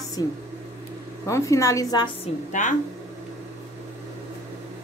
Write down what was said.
Assim. Vamos finalizar assim, tá?